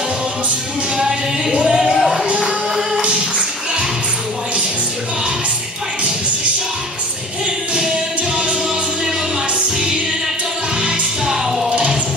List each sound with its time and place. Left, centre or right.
0.9 s speech: centre
1.9 s music: centre
2.4 s music: right
3.0 s a sound: right
8.2 s music: right